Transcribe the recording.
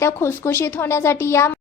त्या खुसखुशीत होण्यासाठी या.